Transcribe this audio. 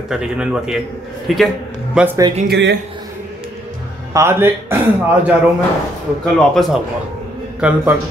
लेकिन मैंने बात है, ठीक है। बस पैकिंग करिए। आज जा रहा हूँ मैं और कल वापस आऊँगा। कल पर।